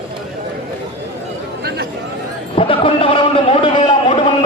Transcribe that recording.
11వ round 3300.